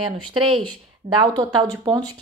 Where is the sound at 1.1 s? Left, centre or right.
Centre.